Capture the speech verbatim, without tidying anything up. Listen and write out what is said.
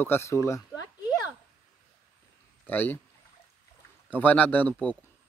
O caçula. Tô aqui, ó. Tá aí? Então vai nadando um pouco.